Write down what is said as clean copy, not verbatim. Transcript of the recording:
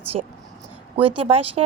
কুয়েতে 22 ক্যারেট।